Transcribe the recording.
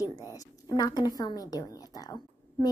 Do this. I'm not gonna film me doing it though.